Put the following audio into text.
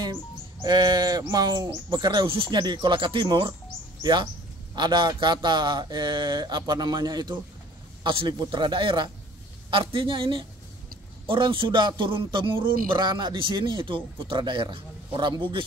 Mau bekerja khususnya di Kolaka Timur, ya, ada kata apa namanya itu, asli putra daerah. Artinya ini orang sudah turun-temurun beranak di sini itu putra daerah. Orang Bugis.